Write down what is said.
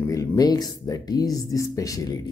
We'll mix, that is the speciality.